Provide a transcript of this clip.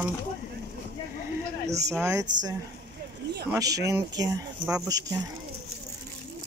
Зайцы, машинки, бабушки.